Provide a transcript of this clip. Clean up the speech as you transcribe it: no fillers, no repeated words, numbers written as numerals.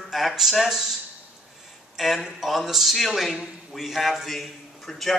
Access, and on the ceiling we have the projector.